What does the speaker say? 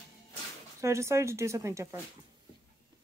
So I decided to do something different.